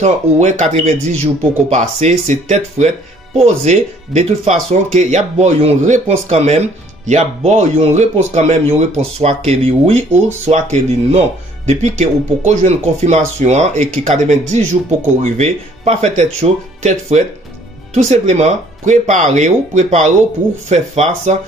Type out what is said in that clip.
Ou wè 90 jou poko pase, se tèt frèt, poze, de tout fason ke y ap ba w yon repons kanmenm, y ap ba w yon repons kanmenm, yon repons swa ke li wi ou swa ke li non. Depi ke ou poko jwenn konfimasyon an e ke 90 jou poko rive, pa fè tèt cho, tèt frèt, tou senpleman prepare w, prepare w pou fè fas.